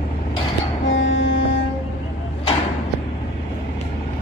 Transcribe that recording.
(no speech)